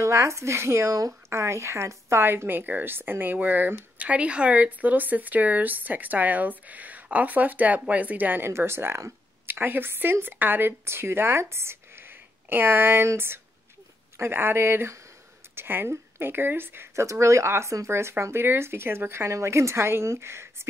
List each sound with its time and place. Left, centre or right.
0.0 s speech: right
0.8 s speech: right
1.3 s speech: right
2.2 s speech: right
8.5 s speech: right
9.5 s speech: right
17.0 s speech: right